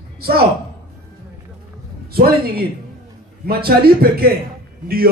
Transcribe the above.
Sawa. Swali nyingine, machali pekee ndio.